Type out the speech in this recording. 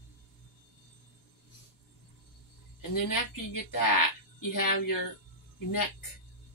And then after you get that, you have your neck.